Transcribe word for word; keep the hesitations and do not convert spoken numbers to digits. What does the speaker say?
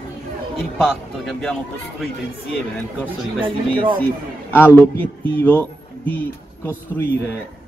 Il patto che abbiamo costruito insieme nel corso di questi mesi ha l'obiettivo di costruire.